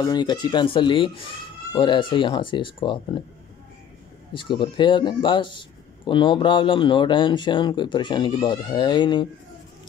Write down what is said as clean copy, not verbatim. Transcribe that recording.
एक अच्छी पेंसिल ली और ऐसे यहाँ से इसको आपने इसके ऊपर फेर दें, बस, no problem, no tension, कोई परेशानी की बात है ही नहीं।